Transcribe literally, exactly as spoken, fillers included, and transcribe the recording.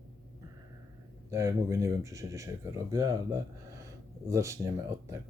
Tak jak mówię, nie wiem, czy się dzisiaj wyrobię, ale zaczniemy od tego.